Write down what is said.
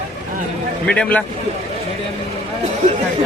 मीडियमला?